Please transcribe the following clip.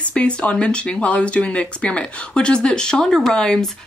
Spaced on mentioning while I was doing the experiment, which is that Shonda Rhimes